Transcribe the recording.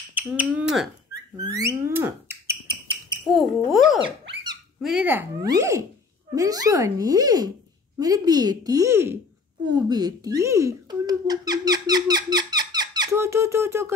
ओहो मेरी रानी, मेरी सोनी, मेरी बेटी, ओ बेटी, चो चो चो चो।